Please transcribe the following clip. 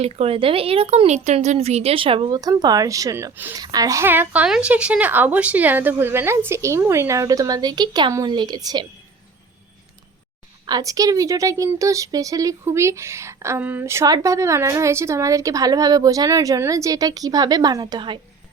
Click করে দেবে এরকম নিত্য নতুন ভিডিও সর্বপ্রথম পাওয়ার জন্য। আর হ্যাঁ, কমেন্ট সেকশানে অবশ্যই জানাতে ভুলবে না যে এই মুড়ি নাড়ুটা তোমাদেরকে কেমন লেগেছে। আজকের ভিডিওটা কিন্তু স্পেশালি খুবই শর্টভাবে বানানো হয়েছে তোমাদেরকে ভালোভাবে বোঝানোর জন্য যে এটা কীভাবে বানাতে হয়।